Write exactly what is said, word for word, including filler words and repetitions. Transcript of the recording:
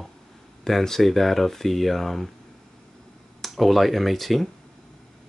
Than say that of the um, Olight M eighteen.